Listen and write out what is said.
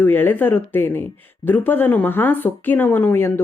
ಎಳೆತರುತ್ತೇನೆ. ದ್ರುಪದನು ಮಹಾ ಸೊಕ್ಕಿನವನು ಎಂದು.